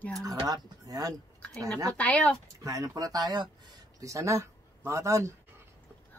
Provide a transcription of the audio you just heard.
Yan. Harap. Ayan. Kain na po tayo. Kain na po na tayo. Pisa na, mga tol.